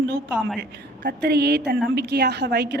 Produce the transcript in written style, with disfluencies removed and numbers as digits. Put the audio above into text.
நோக்காமல் கர்த்தரையே தன் நம்பிக்கையாக வைக்கிற.